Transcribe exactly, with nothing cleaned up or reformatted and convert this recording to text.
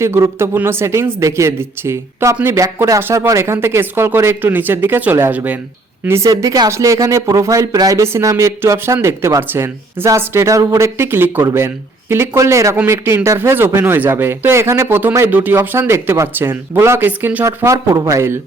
গুরুত্বপূর্ণ সেটিংস দেখিয়ে দিচ্ছি। তো আপনি ব্যাক করে আসার পর এখান থেকে স্ক্রল করে একটু নিচের দিকে চলে আসবেন। নিচের দিকে আসলে এখানে প্রোফাইল প্রাইভেসি নামে একটি অপশান দেখতে পাচ্ছেন। জাস্ট এটার উপর একটি ক্লিক করবেন। ক্লিক করলে এরকম একটি ইন্টারফেস ওপেন হয়ে যাবে। তো এখানে প্রথমেই দুটি অপশান দেখতে পাচ্ছেন, block screenshot for profile.